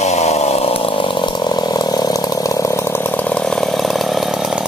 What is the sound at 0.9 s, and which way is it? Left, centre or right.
Vehicle, left.